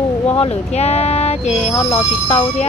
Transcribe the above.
Ua hauj lwm thiab ces ho los tsis tau thiab.